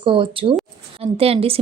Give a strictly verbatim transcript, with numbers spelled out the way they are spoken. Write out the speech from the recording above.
కోవచ్చు. అంతే అండి.